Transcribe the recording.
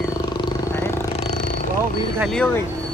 अरे वाह, भीड़ खाली हो गई।